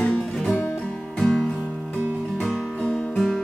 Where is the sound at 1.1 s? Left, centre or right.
Centre.